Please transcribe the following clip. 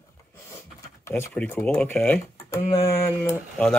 That's pretty cool. Okay. And then... Oh,